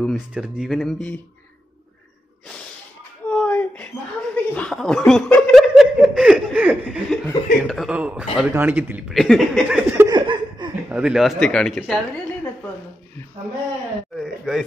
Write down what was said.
Mister Jeevan MP. അത് കാണിക്കത്തില്ല ഇപ്പോഴേ, അത് ലാസ്റ്റ് കാണിക്കത്തില്ല. ഗൈസ്.